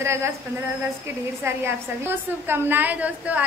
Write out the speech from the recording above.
15 अगस्त की ढेर सारी आप सभी को शुभकामनाएं दोस्तों।